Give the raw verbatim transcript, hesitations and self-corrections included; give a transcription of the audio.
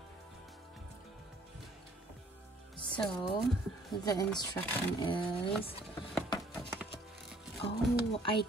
So the instruction is, oh, I